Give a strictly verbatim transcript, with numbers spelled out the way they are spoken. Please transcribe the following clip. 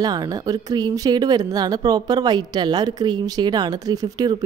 ആണ്. ഒരു cream shade വരുന്നതാണ്, പ്രോപ്പർ വൈറ്റ് അല്ല, ഒരു ക്രീം ഷെയ്ഡാണ്. Three fifty rupees.